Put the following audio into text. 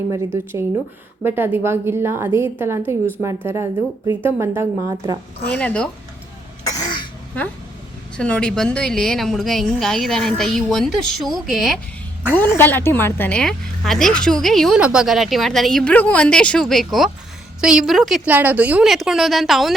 ಮರಿದು chain. But ಅದು ಇವಾಗಿಲ್ಲ, ಅದೇ ಇತ್ತಲ್ಲ ಅಂತ ಯೂಸ್ ಮಾಡ್ತಾರೆ. ಅದು ಪ್ರೀತಮ್ ಬಂದಾಗ ಮಾತ್ರ. ಏನದು? ಹಾಂ, ಸೊ ನೋಡಿ, ಬಂದು ಇಲ್ಲಿ ನಮ್ಮ ಹುಡುಗ ಹೆಂಗಾಗಿದ್ದಾನೆ ಅಂತ. ಈ ಒಂದು ಶೂಗೆ ಇವನು ಗಲಾಟೆ ಮಾಡ್ತಾನೆ, ಅದೇ ಶೂಗೆ ಇವನೊಬ್ಬ ಗಲಾಟೆ ಮಾಡ್ತಾನೆ. ಇಬ್ರಿಗೂ ಒಂದೇ ಶೂ ಬೇಕು. ಸೊ ಇಬ್ಬರು ಕಿತ್ಲಾಡೋದು, ಇವನು ಎತ್ಕೊಂಡು ಹೋದಂತ ಅವನು.